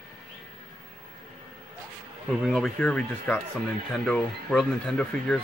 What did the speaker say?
Moving over here, we just got some World Nintendo figures.